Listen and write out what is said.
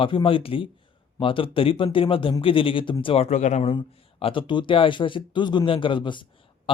माफी मागितली, मात्र तरी पण तिने मला धमकी दिली की तुमचं वाटोळं करणार म्हणून. आता तू त्या ऐश्वर्याशी तूच गुणगान करत बस.